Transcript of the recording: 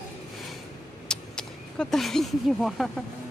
Koj tus me nyuam.